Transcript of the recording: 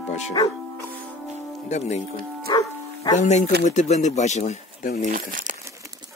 Бачили. Давненько. Давненько ми тебе не бачили. Давненько.